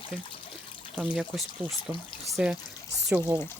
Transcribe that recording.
Там якось пусто. Все з цього.